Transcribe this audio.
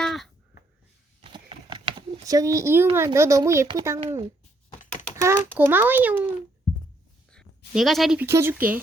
저기 이음아, 너 너무 예쁘당. 아, 고마워요. 내가 자리 비켜줄게.